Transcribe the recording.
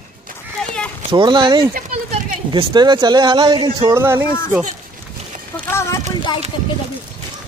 छोड़ना नहीं, घिसते हुए चले आना, लेकिन छोड़ना नहीं इसको। पकड़ा हुआ फुल टाइट करके।